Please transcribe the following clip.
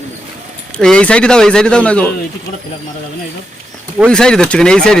এই সাইডে দাও, এই সাইডে দাও না। ওই সাইডে দিচ্ছ কেন? এই সাইডে।